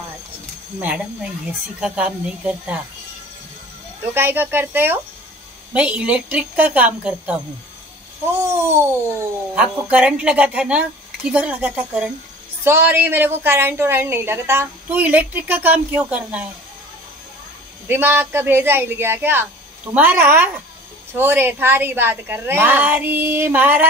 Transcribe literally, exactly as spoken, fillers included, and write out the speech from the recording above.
Madam, मैं AC का काम नहीं करता। तो काय का करते हो? मैं इलेक्ट्रिक का काम करता हूँ। ओ, आपको करंट लगा था ना? किधर लगा था करंट? सॉरी, मेरे को करंट वरंट नहीं लगता। तो इलेक्ट्रिक का काम क्यों करना है? दिमाग का भेजा हिल गया क्या? तुम्हारा? छोरे थारी बात कर रहे हैं। मारी मारा।